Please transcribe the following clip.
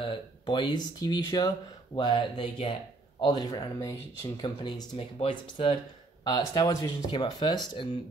Boys TV show where they get all the different animation companies to make a Boys episode. Star Wars Visions came out first, and